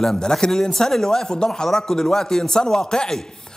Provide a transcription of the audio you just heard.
ده. لكن الإنسان اللي واقف قدام حضراتكم دلوقتي إنسان واقعي.